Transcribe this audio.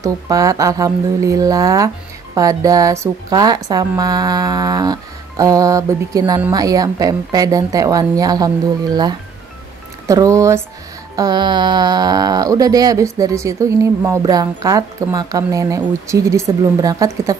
Ketupat, alhamdulillah pada suka sama bebikinan mak ya, empek-empek dan tekwannya, alhamdulillah. Terus udah deh, habis dari situ ini mau berangkat ke makam Nenek Uci. Jadi sebelum berangkat kita